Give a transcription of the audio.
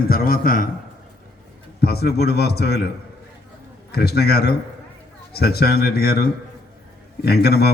తర్వాత పసలపూడి వాస్తవ్యులు కృష్ణ గారు, సత్యనారాయణ రెడ్డి గారు, వెంకన్నబాబు.